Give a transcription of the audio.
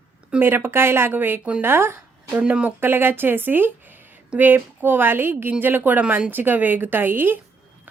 మిరపకాయలాగా వేయకుండా రెండు ముక్కలుగా చేసి వేపుకోవాలి. గింజలు కూడా మంచిగా వేగుతాయి.